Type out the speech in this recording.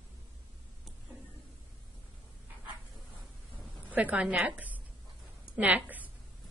Click on Next, Next.